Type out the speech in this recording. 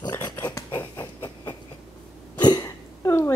Oh my.